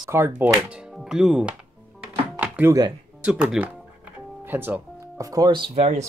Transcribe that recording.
Cardboard, glue, glue gun, super glue, pencil. Of course, various